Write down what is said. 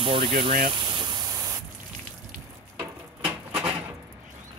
Board a good ramp.